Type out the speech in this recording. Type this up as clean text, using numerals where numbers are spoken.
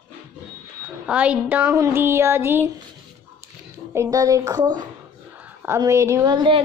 آ ایداں ہوندی آ جی، ایداں دیکھو۔ آ میری ول۔